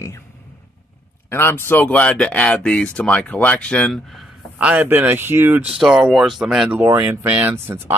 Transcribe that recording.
And I'm so glad to add these to my collection. I have been a huge Star Wars The Mandalorian fan since